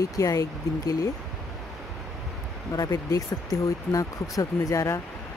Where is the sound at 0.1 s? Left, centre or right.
Left.